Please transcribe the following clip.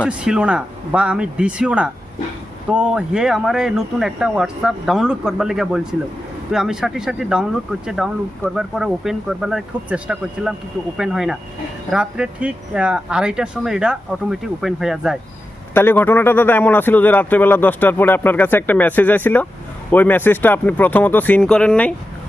কিছু ছিল না বা আমি দিছিও না। তো হে আমারে নতুন একটা হোয়াটসঅ্যাপ ডাউনলোড করবার লেগে বলছিল। তো আমি সাথে সাথে ডাউনলোড করছি, ডাউনলোড করবার পরে ওপেন করবার লাগে খুব চেষ্টা করছিলাম, কিন্তু ওপেন হয় না। রাত্রে ঠিক 2:30টার সময় এটা অটোমেটিক ওপেন হয়ে যায়। তাহলে ঘটনাটা দাদা এমন আছিল যে রাত্রেবেলা 10টার পরে আপনার কাছে একটা মেসেজ আসছিল, ওই মেসেজটা আপনি প্রথমত সিন করেন নাই।